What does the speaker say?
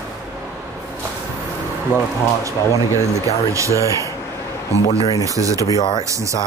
A lot of parts, but I want to get in the garage there. I'm wondering if there's a WRX inside.